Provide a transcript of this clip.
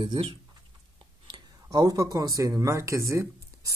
Avrupa Konseyi'nin merkezi.